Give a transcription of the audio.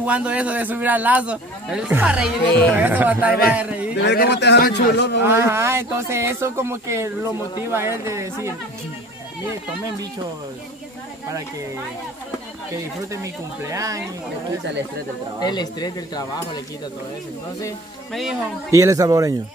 Jugando eso de subir al lazo. Él se va a reír de todo eso, va a estar, va a reír. De ver cómo te dejaron chulo, ¿no? Ajá, entonces eso como que lo motiva a él de decir, mire, tomen bichos para que disfruten mi cumpleaños. Le quita el estrés del trabajo. El estrés del trabajo le quita todo eso. Entonces me dijo. ¿Y él es salvadoreño?